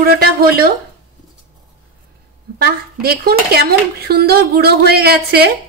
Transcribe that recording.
গুঁড়োটা হলো। বাহ, দেখুন কেমন সুন্দর গুঁড়ো হয়ে গেছে।